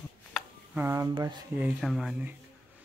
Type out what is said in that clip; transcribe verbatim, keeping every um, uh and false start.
हाँ बस यही सामान है।